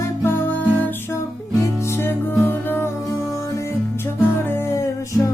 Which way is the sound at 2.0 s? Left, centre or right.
Left.